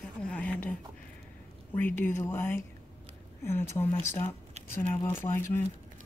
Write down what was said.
And I had to redo the leg, and it's all messed up. So now both legs move.